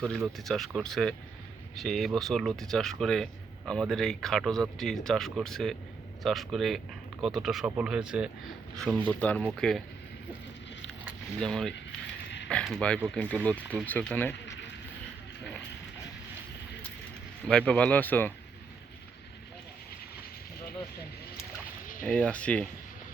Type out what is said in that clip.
লতি চাষ করছে। সে এবছর লতি চাষ করে আমাদের এই খাটো জাতটি চাষ করছে। চাষ করে কতটা সফল হয়েছে শুনবো তার মুখে। যেমন ভাইপো কিন্তু লতি তুলছে ওখানে। ভাইপো ভালো আছো? এই আছি।